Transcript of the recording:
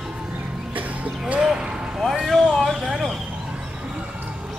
तो भाइयों और बहनों,